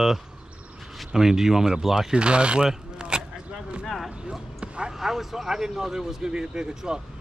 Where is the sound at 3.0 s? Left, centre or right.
Right.